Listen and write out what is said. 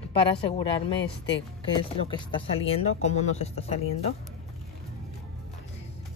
Para asegurarme qué es lo que está saliendo, cómo nos está saliendo.